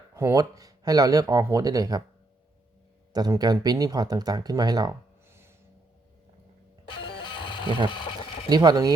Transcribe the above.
Host ให้เราเลือก All Host ได้เลยครับ จะทำการ print report ต่างๆ ขึ้นมาให้เรา นะครับ report ตรงนี้